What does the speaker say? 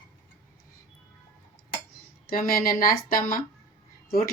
તમે એને નાસ્તામાં રોટલી.